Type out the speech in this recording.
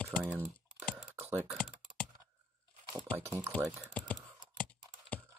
Try and click. Oh, I can't click.